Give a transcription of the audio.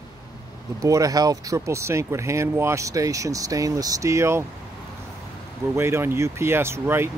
The Board of Health triple sink with hand wash station, stainless steel. We're waiting on UPS right